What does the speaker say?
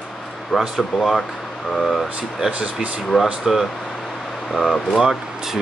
Rasta block, XSPC Rasta block to